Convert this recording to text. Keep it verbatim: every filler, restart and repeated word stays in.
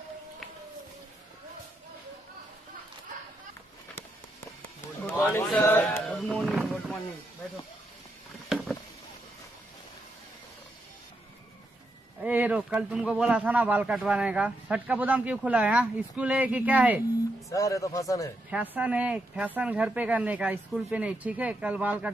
Good morning sir. Good morning, good morning. बैठो। ए hero, कल तुमको बोला था ना बाल कटवाने का, शर्ट का गोदाम क्यों खुला है? हाँ, स्कूल है कि क्या है? सर ये तो फैशन है। फैशन है, फैशन घर पे करने का, स्कूल पे नहीं, ठीक है? कल बाल कट।